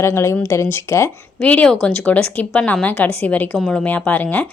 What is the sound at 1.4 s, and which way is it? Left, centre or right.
A woman's voice, centre.